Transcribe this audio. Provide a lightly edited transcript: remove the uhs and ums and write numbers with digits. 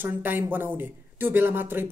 Time बनाउने, त्यो बेला मात्रै।